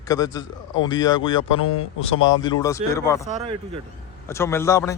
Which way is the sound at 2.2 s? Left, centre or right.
Centre.